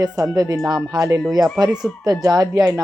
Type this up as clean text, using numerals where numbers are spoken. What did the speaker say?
சந்ததி நாம். ஹல்லேலூயா. பரிசுத்த ஜாதியாய்.